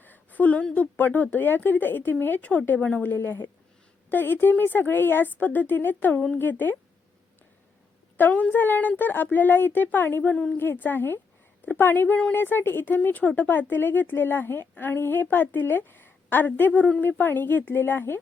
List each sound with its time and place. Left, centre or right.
0.0 s a woman's voice: left
8.1 s speech: left
10.3 s speech: centre
10.6 s speech: left